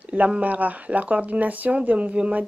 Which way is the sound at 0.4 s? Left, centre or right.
Right.